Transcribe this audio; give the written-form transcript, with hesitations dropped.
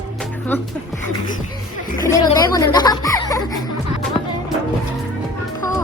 그대로 내보낸다.